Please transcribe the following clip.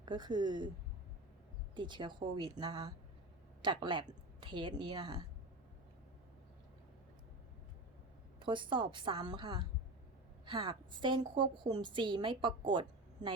ก็คือ ติดเชื้อโควิดนะคะ จาก lab test นี้นะคะ ทดสอบซ้ำค่ะ หากเส้นควบคุม C ไม่ปรากฏใน